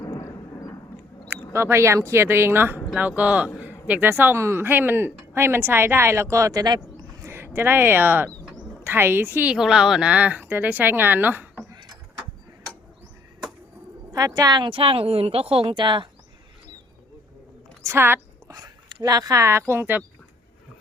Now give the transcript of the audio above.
ก็พยายามเคลียร์ตัวเองเนาะเราก็อยากจะซ่อมให้มันใช้ได้แล้วก็จะได้ ไถที่ของเราอะนะจะได้ใช้งานเนาะ ถ้าจ้างช่างอื่นก็คงจะ ชาร์จ ราคาคงจะ